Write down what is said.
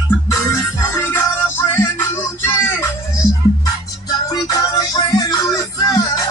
We got a brand new dance. We got a brand new sound.